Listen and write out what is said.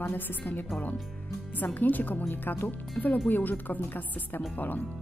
W systemie Polon. Zamknięcie komunikatu wyloguje użytkownika z systemu Polon.